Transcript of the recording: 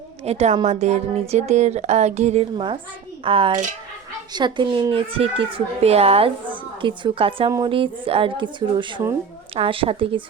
এটা আমাদের নিজেদের ঘেরের মাছ। আর সাথে নিয়ে নিয়েছি কিছু পেঁয়াজ, কিছু কাঁচামরিচ আর কিছু রসুন, আর সাথে কিছু।